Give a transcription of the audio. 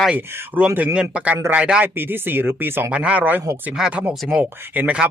รวมถึงเงินประกันรายได้ปีที่ 4 หรือปี 2565/66 เห็นไหมครับ